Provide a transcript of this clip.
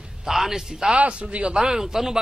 Tane sthita sudhigatang tanu.